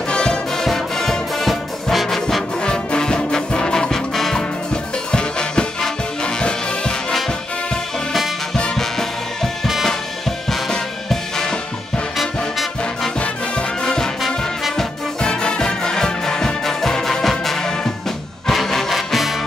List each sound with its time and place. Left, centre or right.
0.1 s music: centre
0.7 s brass instrument: centre
2.6 s brass instrument: centre
3.9 s music: centre
8.7 s music: centre
12.2 s music: centre
13.2 s music: centre
14.2 s brass instrument: centre
15.1 s music: centre